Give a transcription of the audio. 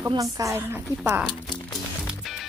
กำลังกายนะคะที่ป่า